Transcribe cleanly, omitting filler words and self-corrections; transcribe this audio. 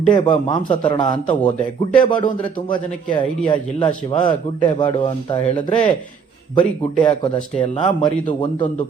ಗುಡ್ಡೆ ಮಾಂಸ ತರೋಣ ಅಂತ ಹೋದೆ. ಗುಡ್ಡೆಬಾಡು ಅಂದ್ರೆ ತುಂಬಾ ಜನಕ್ಕೆ ಐಡಿಯಾ ಇಲ್ಲ ಶಿವ. ಗುಡ್ಡೆ ಬಾಡು ಅಂತ ಹೇಳಿದ್ರೆ ಬರೀ ಗುಡ್ಡೆ ಹಾಕೋದಷ್ಟೇ ಅಲ್ಲ, ಮರಿದು ಒಂದೊಂದು.